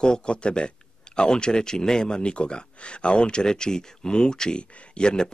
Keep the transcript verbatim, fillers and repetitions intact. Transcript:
Ko kod tebe? A on će reći: nema nikoga. A on će reći: muči, jer ne.